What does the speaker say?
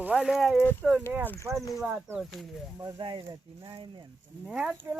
ભલે એ તો નેનપણની વાતો છે. મજા આવી જતી ના એને. ને પેલા.